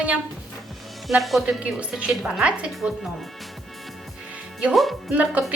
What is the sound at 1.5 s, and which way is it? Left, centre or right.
Speech, right.